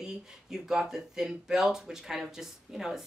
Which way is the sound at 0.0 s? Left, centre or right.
Centre.